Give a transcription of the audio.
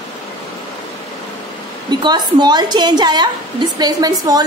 Because small change आया, displacement small.